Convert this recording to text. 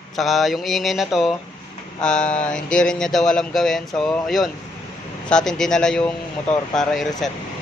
Saka yung ingay na to, hindi rin niya daw alam gawin. So, ayun. Sa atin dinala yung motor para i-reset.